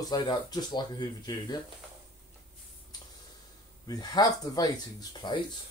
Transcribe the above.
It's laid out just like a Hoover Junior. We have the ratings plate.